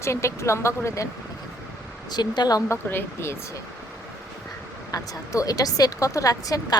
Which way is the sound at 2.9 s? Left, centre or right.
Left.